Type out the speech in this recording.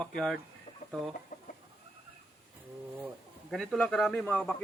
Backyard. Ito. So, ganito lang karami mga.